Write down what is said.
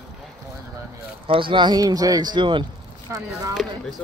How's Naheem's eggs doing?